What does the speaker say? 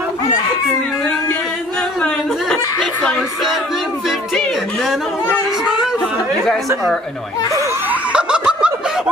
It's like 7:15 and then You guys are annoying.